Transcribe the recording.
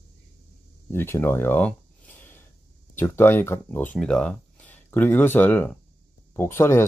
이렇게 넣어요. 적당히 놓습니다. 그리고 이것을 복사를.